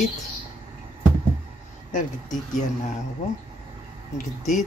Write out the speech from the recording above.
القديد ديالنا هو القديد.